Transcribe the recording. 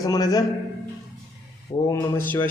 कसं म्हणायचं? ओम नमः शिवाय.